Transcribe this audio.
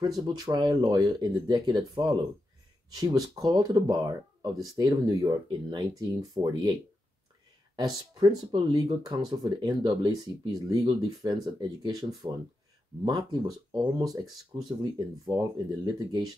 principal trial lawyer in the decade that followed. She was called to the bar of the state of New York in 1948. As principal legal counsel for the NAACP's Legal Defense and Education Fund, Motley was almost exclusively involved in the litigation.